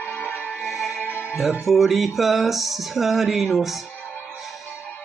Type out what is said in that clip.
Napoli passe.